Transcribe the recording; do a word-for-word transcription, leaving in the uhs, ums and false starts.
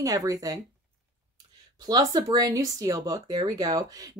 Everything. Plus a brand new steelbook. There we go.